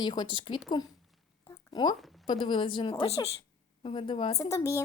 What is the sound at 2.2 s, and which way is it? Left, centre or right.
A woman's voice, left.